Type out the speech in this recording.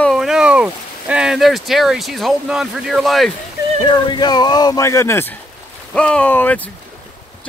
No. And there's Terry. She's holding on for dear life. Here we go. Oh, my goodness. Oh, it's